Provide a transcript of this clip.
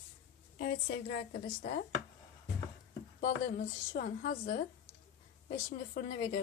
Evet sevgili arkadaşlar, balığımız şu an hazır ve şimdi fırına veriyoruz.